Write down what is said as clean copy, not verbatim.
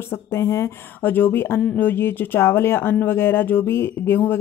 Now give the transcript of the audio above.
सकते हैं। और जो भी अन्न, ये जो चावल या अन्न वगैरह जो भी गेहूं।